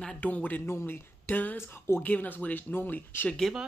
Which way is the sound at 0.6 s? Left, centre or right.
Left.